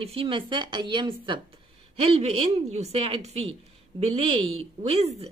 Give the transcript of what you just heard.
في مساء أيام السبت. Help in يساعد فيه. Play with.